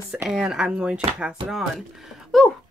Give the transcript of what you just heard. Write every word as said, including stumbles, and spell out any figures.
And I'm going to pass it on. Ooh,